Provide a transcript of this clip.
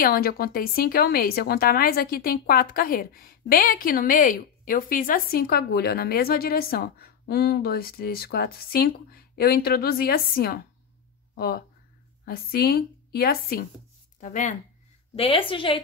Onde eu contei 5 é o meio. Se eu contar mais aqui, tem 4 carreiras. Bem aqui no meio, eu fiz assim com a agulha, ó, na mesma direção, ó. 1, 2, 3, 4, 5. Eu introduzi assim, ó. Ó, assim e assim, tá vendo? Desse jeito.